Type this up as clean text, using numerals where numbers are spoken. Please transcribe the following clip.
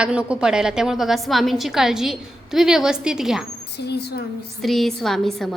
नको पडायला. त्यामुळे बघा, स्वामींची काळजी तुम्ही व्यवस्थित घ्या. श्री स्वामी. श्री स्वामी समर्थ.